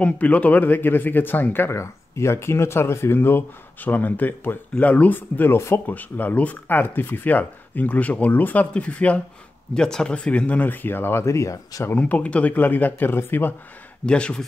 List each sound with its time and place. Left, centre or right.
0.0 s speech: left
1.8 s speech: left
3.2 s speech: left
9.8 s speech: centre; by 11.2 s left
11.2 s speech: left
12.0 s speech: left
14.0 s speech: centre